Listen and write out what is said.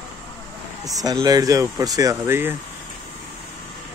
Sunlight जो ऊपर से आ रही है।